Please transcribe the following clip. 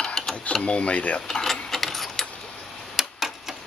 Take some more meat out.